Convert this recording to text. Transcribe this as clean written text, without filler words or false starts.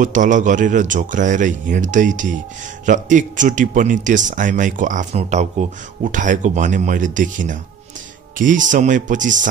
तल गरेर झोक्राएर हिँड्दै थिए र एकचोटि पनि त्यस आइमाईको आफ्नो टाउको उठाएको भने मैले देखिनँ। केही समयपछि।